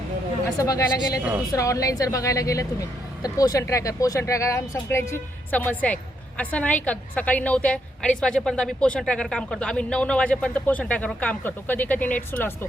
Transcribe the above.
असं बघायला गेलं तर दुसरं ऑनलाईन जर बघायला गेलं तुम्ही तर पोषण ट्रॅकर आम्ही सगळ्यांची समस्या आहे. असं नाही का सकाळी 9 ते 2:30 वाजेपर्यंत आम्ही पोषण ट्रॅकर काम करतो. आम्ही 9-9 वाजेपर्यंत पोषण ट्रॅकरवर काम करतो. कधी कधी नेट स्लो असतो.